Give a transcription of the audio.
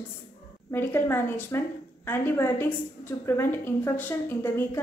Medical management: antibiotics to prevent infection in the weakened.